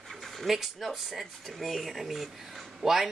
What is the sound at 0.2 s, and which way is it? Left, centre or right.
Speech, centre.